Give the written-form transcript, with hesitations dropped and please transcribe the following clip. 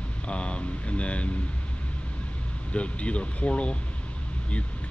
And then the dealer portal, you